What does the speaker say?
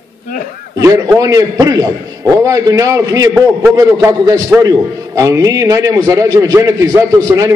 Jer on je prljav. Ovaj dunjaluk nije Bog pogledao kako ga je stvorio, ali mi na njemu zarađujemo džennet i zato se na njemu